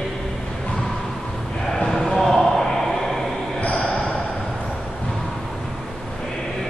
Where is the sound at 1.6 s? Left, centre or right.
Centre.